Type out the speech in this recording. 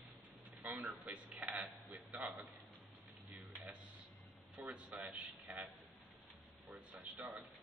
If I want to replace cat with dog, I can do s forward slash cat forward slash dog.